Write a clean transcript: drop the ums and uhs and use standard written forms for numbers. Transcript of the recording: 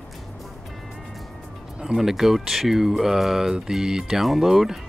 I'm going to go to the download.